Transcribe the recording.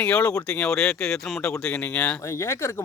நீங்கள் எவ்வளோ கொடுத்தீங்க? ஒரு ஏக்கருக்கு எத்தனை மூட்டை கொடுத்தீங்க நீங்கள்? ஏக்கருக்கு.